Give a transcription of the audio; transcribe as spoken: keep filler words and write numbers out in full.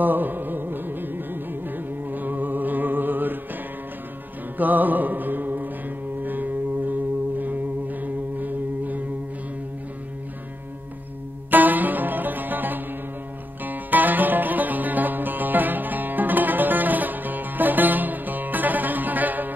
Kalır.